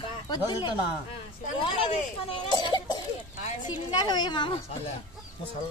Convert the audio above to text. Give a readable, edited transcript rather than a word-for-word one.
చిన్నగా పోయి మామ.